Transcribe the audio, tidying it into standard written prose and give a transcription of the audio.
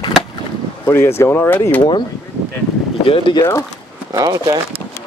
What are you guys going already? You warm? Yeah. You good to go? Oh, okay.